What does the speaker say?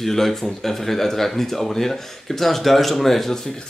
Video leuk vond. En vergeet uiteraard niet te abonneren. Ik heb trouwens 1000 abonnees en dat vind ik echt